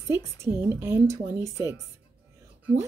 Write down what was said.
16 and 26. What